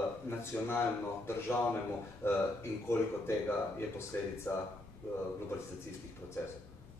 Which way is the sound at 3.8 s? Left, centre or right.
Left.